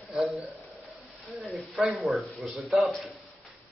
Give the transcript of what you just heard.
And a framework was adopted.